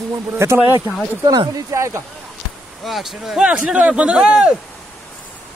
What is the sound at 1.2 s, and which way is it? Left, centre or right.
Speech, right.